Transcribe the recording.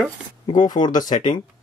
Go for the setting.